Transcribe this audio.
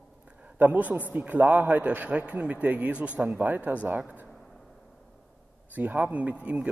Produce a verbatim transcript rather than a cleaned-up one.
Da muss uns die Klarheit erschrecken, mit der Jesus dann weiter sagt, sie haben mit ihm